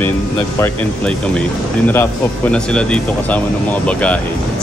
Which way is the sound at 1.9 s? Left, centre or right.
Centre.